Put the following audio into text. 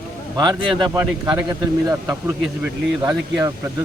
Bharatiya Janata party కార్యకర్తల మీద తప్పుడు కేసు పెట్టి రాజకీయ.